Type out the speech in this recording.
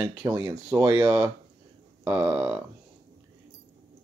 Killian Soya.